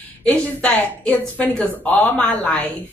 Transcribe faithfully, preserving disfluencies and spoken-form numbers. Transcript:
It's just that it's funny because all my life,